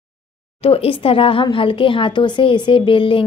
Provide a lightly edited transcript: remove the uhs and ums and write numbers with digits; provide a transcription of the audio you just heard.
तो इस तरह हम हल्के हाथों से इसे बेल लेंगे।